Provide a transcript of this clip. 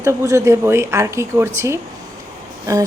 তো পুজো দেবই, আর কি করছি।